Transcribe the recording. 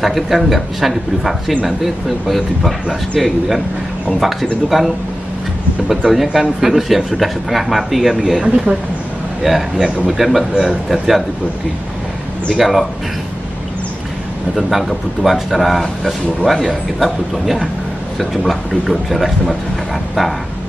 Sakit kan nggak bisa diberi vaksin, nanti itu kayak dibablaske gitu kan. Om vaksin itu kan sebetulnya kan virus yang sudah setengah mati kan ya. Antibodi. Ya, yang kemudian jadi antibodi. Jadi kalau tentang kebutuhan secara keseluruhan ya kita butuhnya sejumlah penduduk daerah istimewa Yogyakarta.